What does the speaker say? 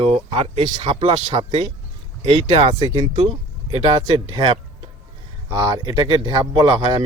তো আর এই শাপলার সাথে এইটা আছে কিন্তু, এটা আছে ঢ্যাপ, আর এটাকে ঢ্যাপ বলা হয়। আমি